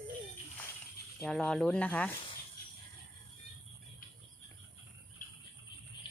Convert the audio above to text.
เดี๋ยวรอลุ้นนะคะ